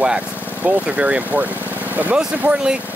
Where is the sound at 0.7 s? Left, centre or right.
Centre.